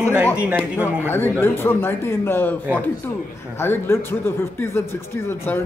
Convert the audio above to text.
1991 movement. Having lived from 1942, having lived through the 50s and 60s and 70s.